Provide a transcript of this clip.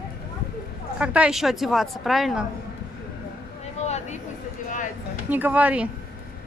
Когда еще одеваться, правильно? Мы молодые, пусть одеваются. Не говори.